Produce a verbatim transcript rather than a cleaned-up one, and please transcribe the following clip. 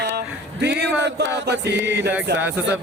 Di magpapatinag, sasasab.